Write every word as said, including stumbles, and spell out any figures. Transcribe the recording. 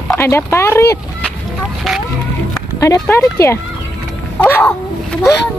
Ada parit. Ada parit ya? Oh.